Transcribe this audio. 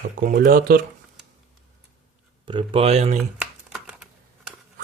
Акумулятор припаяний.